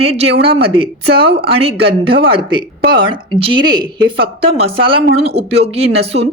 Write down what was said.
जेवणामध्ये चव आणि गंध वाढते. पण जिरे हे फक्त मसाला म्हणून उपयोगी नसून.